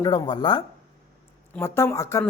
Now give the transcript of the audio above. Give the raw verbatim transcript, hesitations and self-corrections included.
ఉండడం వల్ల మొత్తం అక్కడ.